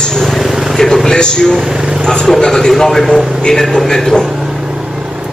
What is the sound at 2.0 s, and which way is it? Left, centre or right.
A man's voice, centre.